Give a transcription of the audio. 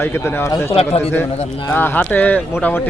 ভাই কিন্তু নেওয়ার চেষ্টা করতেছে। হাটে মোটামুটি।